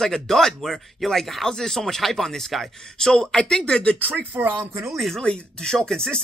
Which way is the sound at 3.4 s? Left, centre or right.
Left.